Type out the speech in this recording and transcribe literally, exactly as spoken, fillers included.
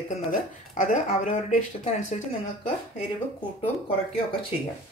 എടുക്കുന്നത്. അത് അവരവരുടെ ഇഷ്ടത്തിനനുസരിച്ച് നിങ്ങൾക്ക് എരിവ് കൂട്ടുകയും കുറയ്ക്കുകയും ഒക്കെ ചെയ്യാം.